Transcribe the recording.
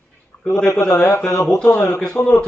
그거 될 거잖아요. 그래서 모터는 이렇게 손으로.